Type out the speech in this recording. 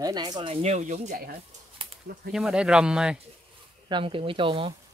Đấy này còn là nhiều giống vậy hả? Nhưng mà đây rầm này, rầm kiểu cái chỗ mà.